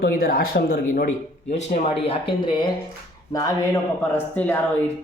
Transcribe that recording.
ಹೋಗಿದ್ದಾರೆ ಆಶ್ರಮದವ್ರಿಗೆ. ನೋಡಿ, ಯೋಚನೆ ಮಾಡಿ. ಯಾಕೆಂದರೆ ನಾವೇನೋ ಪಾಪ ರಸ್ತೆಯಲ್ಲಿ ಯಾರೋ.